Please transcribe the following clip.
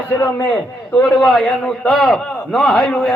આશ્રમે તોડવા એનું તપ ન હાલ્યું.